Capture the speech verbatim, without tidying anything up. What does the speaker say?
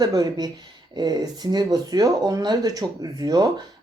Da böyle bir e, sinir basıyor. Onları da çok üzüyor.